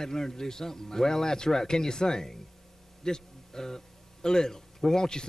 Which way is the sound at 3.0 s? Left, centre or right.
Centre.